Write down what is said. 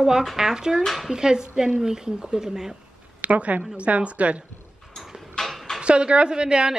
Walk after, because then we can cool them out. Okay, sounds good. So the girls have been down.